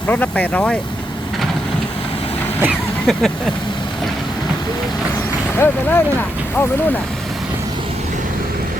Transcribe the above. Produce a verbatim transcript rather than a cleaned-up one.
รถละแปดร้อย เออไปเลยนี่น่ะเอาไปนู่นน่ะ